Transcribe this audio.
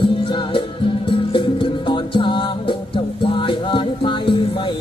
ใจ ตื่นขึ้นตอนเช้าเจ้าควายหายไปไม่